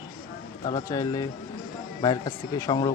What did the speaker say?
তারা চাইলে ভাইয়ের কাছ থেকে সংগ্রহ।